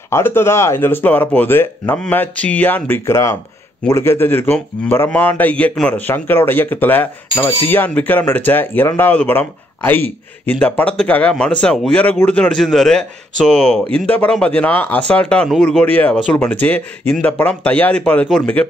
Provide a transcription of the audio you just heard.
அடுத்ததாக இந்த லிஸ்ட்டில் வரப்போகுது நம்ம சியான் விக்ரம். உங்களுக்கே தெரிஞ்சிருக்கும், பிரம்மாண்ட இயக்குனர் சங்கரோட இயக்கத்தில் நம்ம சியான் விக்ரம் நடித்த இரண்டாவது படம் ஐ. இந்த படத்துக்காக மனுஷன் உயர கொடுத்து நடிச்சிருந்தார். ஸோ இந்த படம் பார்த்தீங்கன்னா அசால்ட்டாக 100 கோடியை வசூல் பண்ணுச்சு. இந்த படம் தயாரிப்பாளருக்கு ஒரு மிக